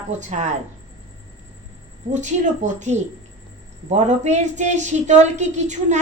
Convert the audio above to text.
পোছার। পুছিল পথিক, বরফের চেয়ে শীতল কি কিছু।